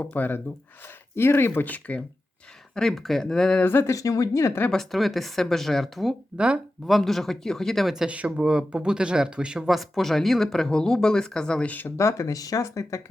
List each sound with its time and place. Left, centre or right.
0.0 s speech: left
1.1 s speech: left
1.6 s speech: left
2.7 s speech: centre
3.6 s speech: left
3.8 s speech: left
4.7 s speech: centre
6.3 s speech: right
6.8 s speech: centre
8.0 s speech: right
8.4 s speech: centre
9.6 s speech: centre
11.9 s speech: left